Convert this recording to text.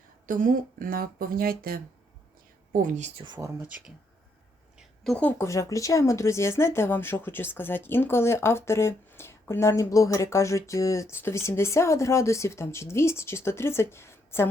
Тому наповняйте повністю формочки. Духовку вже включаємо, друзі. Я знаєте, вам що хочу сказати? Інколи автори, кулінарні блогери кажуть 180 градусів, там, чи 200, чи 130. Це